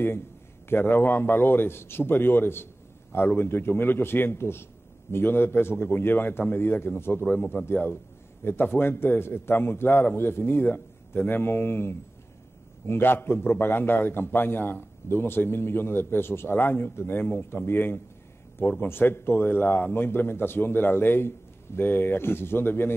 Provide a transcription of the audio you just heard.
Que arrojan valores superiores a los 28.800 millones de pesos que conllevan estas medidas que nosotros hemos planteado. Esta fuente está muy clara, muy definida. Tenemos un gasto en propaganda de campaña de unos 6.000 millones de pesos al año. Tenemos también, por concepto de la no implementación de la ley de adquisición de bienes